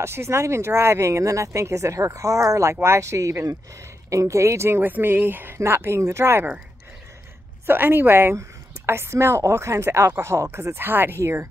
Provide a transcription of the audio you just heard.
She's not even driving. And then I think, is it her car? Like, why is she even engaging with me not being the driver? So anyway, I smell all kinds of alcohol because it's hot here.